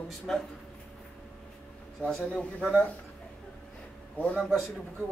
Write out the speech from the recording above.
Kis me sahsi en ehukipene koul nempe 300.